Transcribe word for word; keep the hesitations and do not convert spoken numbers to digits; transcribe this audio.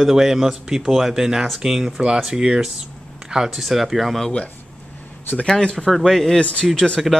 The way most people have been asking for the last few years how to set up your Elmo with. So the county's preferred way is to just hook it up.